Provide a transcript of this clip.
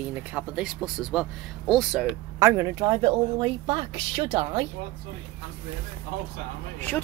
In the cab of this bus as well. Also, I'm going to drive it all the way back. Should I? Should